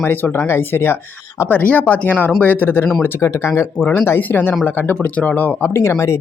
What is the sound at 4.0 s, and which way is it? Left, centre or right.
Speech, left.